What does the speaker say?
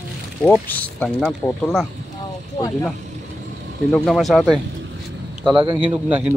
Oops, tangnan, putol na. Pwede na. Hinog naman sa ate. Talagang hinog na, hinog.